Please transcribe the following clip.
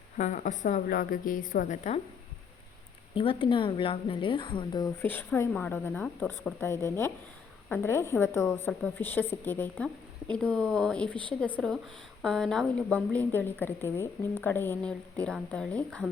ಹೊಸ ವ್ಲಾಗಿಗೆ ಸ್ವಾಗತ. ಇವತ್ತಿನ ವ್ಲಾಗ್ನಲ್ಲಿ ಒಂದು ಫಿಶ್ ಫ್ರೈ ಮಾಡೋದನ್ನು ತೋರಿಸ್ಕೊಡ್ತಾ ಇದ್ದೇನೆ. ಅಂದರೆ ಇವತ್ತು ಸ್ವಲ್ಪ ಫಿಶ್ ಸಿಕ್ಕಿದೆ ಆಯಿತಾ. ಇದು ಈ ಫಿಶದ ಹೆಸರು ನಾವಿಲ್ಲಿ ಬಂಬ್ಳಿ ಅಂತೇಳಿ ಕರಿತೀವಿ. ನಿಮ್ಮ ಕಡೆ ಏನು ಹೇಳ್ತೀರಾ ಅಂತ ಹೇಳಿ.